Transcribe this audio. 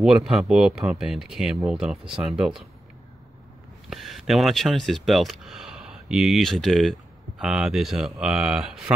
Water pump, oil pump and cam are all done off the same belt. Now when I change this belt, you usually do, there's a front